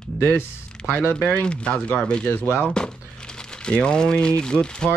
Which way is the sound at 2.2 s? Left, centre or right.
Left.